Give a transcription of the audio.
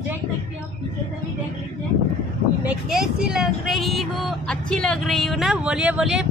देख सकते हो, पीछे से भी देख लीजिए कि मैं कैसी लग रही हूँ, अच्छी लग रही हूँ ना? बोलिए बोलिए।